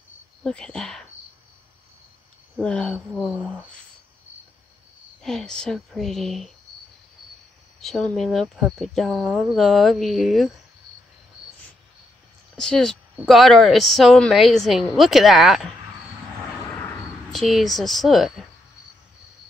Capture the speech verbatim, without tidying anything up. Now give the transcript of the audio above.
Look at that. Love Wolf. That is so pretty. Showing me a little puppy dog. Love you. It's just, God art is so amazing. Look at that. Jesus, look.